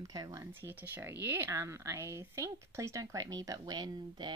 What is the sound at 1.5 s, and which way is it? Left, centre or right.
Speech, right.